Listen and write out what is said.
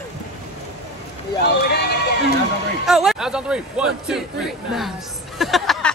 Yeah. Oh, we're doing it again. Oh, what? Mavs on three. 1, 2, 3. Mavs.